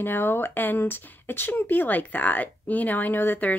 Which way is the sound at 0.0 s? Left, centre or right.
Left.